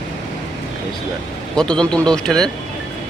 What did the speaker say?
কতজন তোমরা হোস্টেলের?